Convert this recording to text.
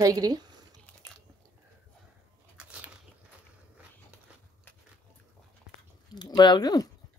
ଖାଇକିରି। ଭଲ ଲାଗୁଛି।